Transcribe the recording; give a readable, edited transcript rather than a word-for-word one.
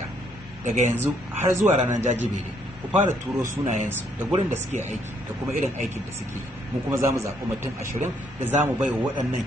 Daga yanzu har zuwa ranar jajibere, ku fara turo sunayensu da gurin da suke aiki da kuma irin aikin da suke yi. Mu kuma za mu zaɓi mutum 20 da za mu bai wa waɗannan.